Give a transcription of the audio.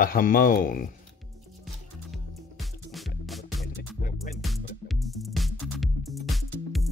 Hamon.